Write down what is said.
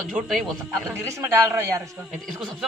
झूठ नहीं बोल सकते। आप ग्रीस में डाल रहे हो यार इसको। इसको सबसे।